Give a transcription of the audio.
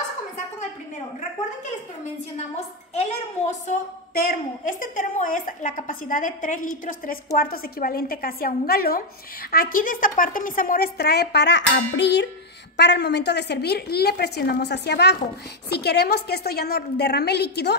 Vamos a comenzar con el primero. Recuerden que les mencionamos el hermoso termo. Este termo es la capacidad de 3 litros 3 cuartos, equivalente casi a un galón. Aquí de esta parte, mis amores, trae para abrir. Para el momento de servir, le presionamos hacia abajo. Si queremos que esto ya no derrame líquido,